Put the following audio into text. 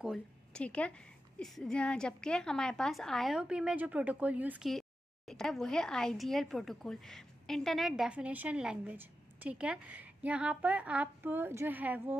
ठीक है। जबकि हमारे पास IOP में जो प्रोटोकॉल यूज़ की है वो है IDL protocol, internet definition language, ठीक है। यहाँ पर आप जो है वो।